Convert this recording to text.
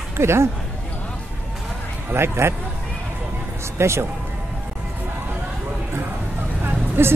Good, huh? I like that. Special. This